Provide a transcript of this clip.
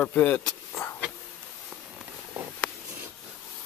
Pit.